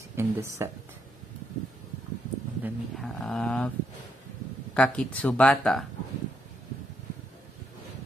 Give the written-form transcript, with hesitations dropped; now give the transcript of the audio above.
In the set. And then we have Kakitsubata.